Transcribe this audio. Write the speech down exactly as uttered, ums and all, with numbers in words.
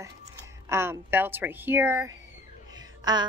Um, belt right here. Um,